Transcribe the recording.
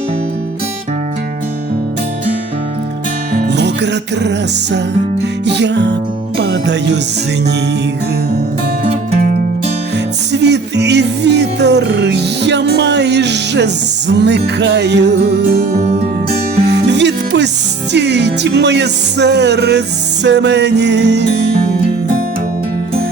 Мокра траса, я падаю з ніг. Цвіт і вітер, я майже зникаю. Відпустіть моє серце мені.